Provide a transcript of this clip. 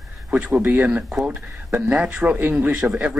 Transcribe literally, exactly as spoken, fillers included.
which will be in, quote, the natural English of every